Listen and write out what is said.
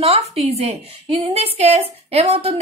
Of Tj. In this case ఏమవుతుంది?